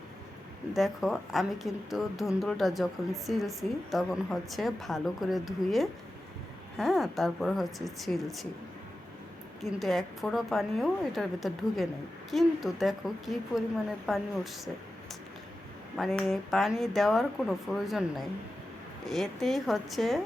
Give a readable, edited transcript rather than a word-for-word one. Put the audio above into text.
দেখো আমি কিন্তু ধুন্দুলটা যখন ছিলছি তখন হচ্ছে ভালো করে ধুয়ে, হ্যাঁ, তারপরে হচ্ছে ছিলছি, কিন্তু এক ফোঁটা পানিও এটার ভেতর ঢুকে নেই। কিন্তু দেখো কি পরিমাণে পানি উঠছে, মানে পানি দেওয়ার কোনো প্রয়োজন নাই, এতেই হচ্ছে।